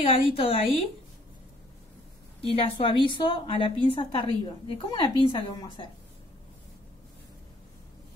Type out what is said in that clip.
Pegadito de ahí y la suavizo a la pinza hasta arriba. Es como una pinza que vamos a hacer.